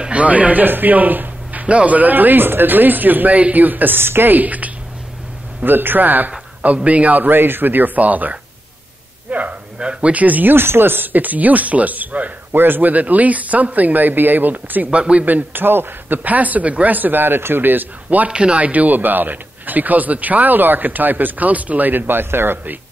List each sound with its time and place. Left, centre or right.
0.1 s speech: right
4.3 s speech: right
5.6 s speech: right
9.8 s speech: right
10.5 s speech: right
12.5 s speech: right
15.0 s speech: right
15.2 s speech: right
16.3 s speech: right
18.3 s speech: right